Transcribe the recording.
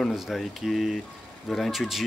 Daí que durante o dia.